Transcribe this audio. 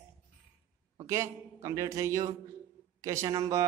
Okay, complete થઈ ગયું. Question number.